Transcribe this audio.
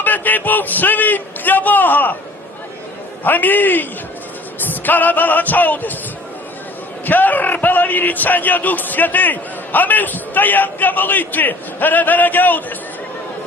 Ти був живим для Бога. Амінь. Скарабалачаудис. Кербала вірічення Дух Святий, а ми встаємо для молитви. Реберегеудис.